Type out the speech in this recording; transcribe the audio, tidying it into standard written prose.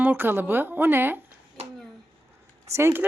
Hamur kalıbı. O ne? Bilmiyorum. Seninki.